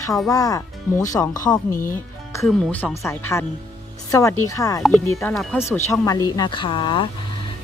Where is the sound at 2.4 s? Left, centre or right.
Centre.